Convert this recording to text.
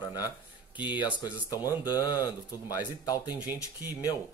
Né? Que as coisas estão andando, tudo mais e tal. Tem gente que, meu,